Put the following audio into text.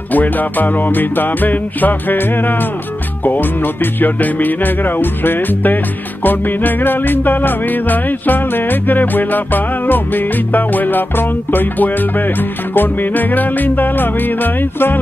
Vuela palomita mensajera, con noticias de mi negra ausente, con mi negra linda la vida es alegre. Vuela palomita, vuela pronto y vuelve, con mi negra linda la vida es alegre.